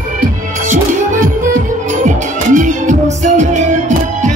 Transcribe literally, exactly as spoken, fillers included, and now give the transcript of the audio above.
శుభవందనం. నీకోసమే.